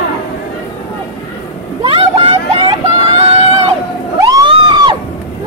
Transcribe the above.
Go, Wonder Boy! Woo!